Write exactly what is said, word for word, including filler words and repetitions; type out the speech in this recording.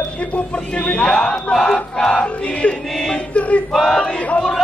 Ibu Pertiwi. Siapakah ini Pelipur?